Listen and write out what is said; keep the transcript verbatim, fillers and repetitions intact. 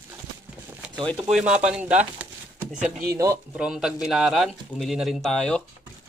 So ito po yung mga paninda ni Sir Gino from Tagbilaran. Pumili na rin tayo.